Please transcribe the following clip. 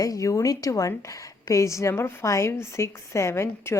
Unit 1, page number 5, 6, 7, 12.